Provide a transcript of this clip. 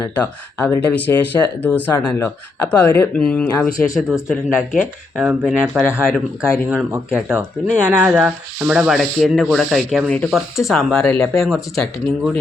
കേട്ടോ. അവരുടെ വിശേഷ ദിവസമാണല്ലോ. അപ്പോൾ അവർ ആ വിശേഷ ദിവസത്തിലുണ്ടാക്കിയ പിന്നെ പലഹാരവും കാര്യങ്ങളും ഒക്കെ കേട്ടോ. പിന്നെ ഞാനതാ നമ്മുടെ വടക്കേന്റെ കൂടെ കഴിക്കാൻ വേണ്ടിയിട്ട് കുറച്ച് സാമ്പാറല്ലേ, അപ്പോൾ ഞാൻ കുറച്ച് ചട്നിയും കൂടി.